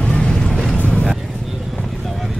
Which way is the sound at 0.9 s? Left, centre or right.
Centre.